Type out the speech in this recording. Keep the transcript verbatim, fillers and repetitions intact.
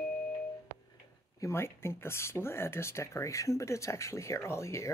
You might think the sled is decoration, but it's actually here all year.